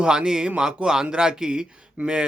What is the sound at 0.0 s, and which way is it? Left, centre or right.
Speech, right.